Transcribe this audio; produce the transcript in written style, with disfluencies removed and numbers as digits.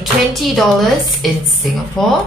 $20 in Singapore.